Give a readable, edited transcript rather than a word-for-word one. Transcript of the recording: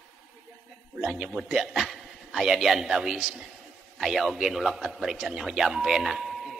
Ulah nyebut teh aya di antawisna. Aya oge nu lekat bari can nyaho jampena.